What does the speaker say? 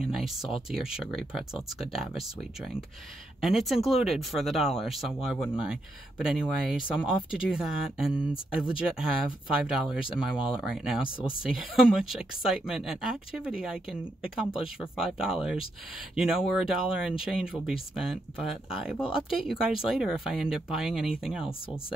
A nice salty or sugary pretzel. It's good to have a sweet drink. And it's included for the dollar, so why wouldn't I? But anyway, so I'm off to do that, and I legit have $5 in my wallet right now, so we'll see how much excitement and activity I can accomplish for $5. You know where a dollar and change will be spent, but I will update you guys later if I end up buying anything else. We'll see.